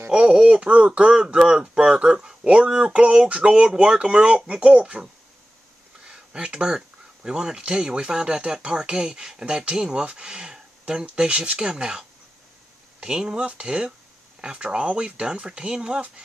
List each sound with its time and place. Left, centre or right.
0.1 s speech: centre
6.0 s a sound: centre
7.2 s speech: centre